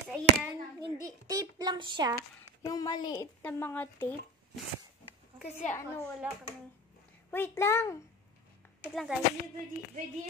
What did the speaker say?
Ayan, hindi, tape lang siya. Yung maliit na mga tape. Kasi ano, wala kami. Wait lang! Wait lang, guys. Pwede.